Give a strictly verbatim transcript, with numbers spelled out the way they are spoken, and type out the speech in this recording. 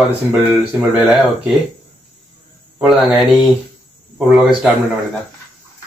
அது simple simple வேலை. Okay, அவ்வளோதாங்க. இனி ஒரு ஸ்டார்ட் பண்ண வேண்டியதான்.